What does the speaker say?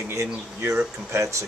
In Europe compared to